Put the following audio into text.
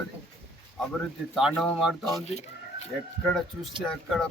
అభివృద్ధి తాండవం ఆడుతూ ఉంది. ఎక్కడ చూస్తే అక్కడ.